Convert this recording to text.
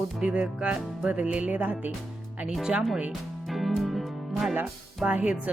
दीर्घकाळ भरलेले राहते आणि ज्यामुळे तुम्हाला बाहेरचं.